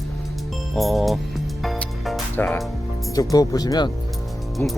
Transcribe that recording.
자, 이쪽도 보시면.